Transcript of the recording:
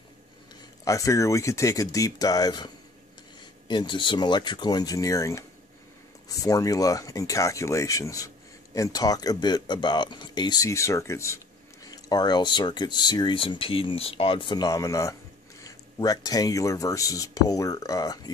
I figured we could take a deep dive into some electrical engineering formula and calculations and talk a bit about AC circuits, RL circuits, series impedance, odd phenomena, rectangular versus polar